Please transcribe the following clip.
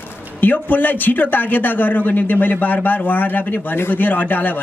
यो पुललाई छिटो ताकेता गर्नको निम्ति मैले बार बार उहाँहरूलाई पनि भनेको थिएँ र अड्डालाई।